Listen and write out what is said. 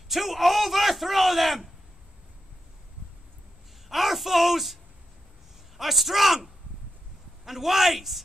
To overthrow them. Our foes are strong and wise.